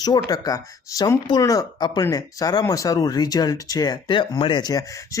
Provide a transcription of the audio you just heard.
100% સંપૂર્ણ આપણને સારામાં સારું રિઝલ્ટ છે તે મળે છે.